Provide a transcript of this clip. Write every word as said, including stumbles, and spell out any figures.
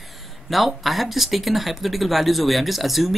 Now I have just taken the hypothetical values away. I'm just assuming.